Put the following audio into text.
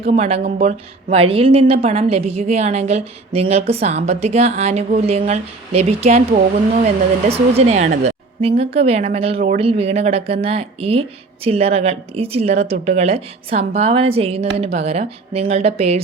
മടങ്ങുമ്പോൾ വഴിയിൽ നിന്ന് പണം ലഭിക്കുകയാണെങ്കിൽ നിങ്ങൾക്ക് സാമ്പത്തിക ആനുകൂല്യങ്ങൾ ലഭിക്കാൻ പോകുന്നുവെന്നതിന്റെ സൂചനയാണിത്. നിങ്ങൾക്ക് വേണമെങ്കിൽ റോഡിൽ വീണ് കിടക്കുന്ന ഈ ചില്ലറ തുട്ടുകൾ സംഭാവന ചെയ്യുന്നതിന് പകരം നിങ്ങളുടെ.